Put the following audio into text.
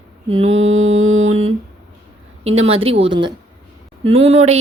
Noon இந்த மாதிரி ஓதுங்க. நூனோடைய